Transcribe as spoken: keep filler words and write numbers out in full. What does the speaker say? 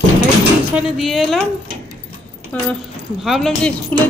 টিউশনে দিয়ে এলাম। ভাবলাম যে স্কুলে।